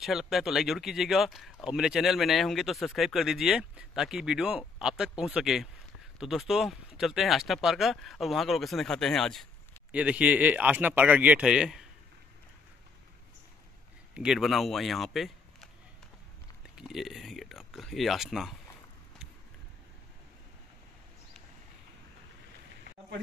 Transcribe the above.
अच्छा लगता है तो लाइक जरूर कीजिएगा और मेरे चैनल में नए होंगे तो सब्सक्राइब कर दीजिए ताकि वीडियो आप तक पहुंच सके। तो दोस्तों चलते हैं आशना पार्क का और वहाँ का लोकेशन दिखाते हैं आज। ये देखिए, ये आशना पार्क का गेट है, ये गेट बना हुआ है यहाँ पे। ये गेट आपका, ये आशना।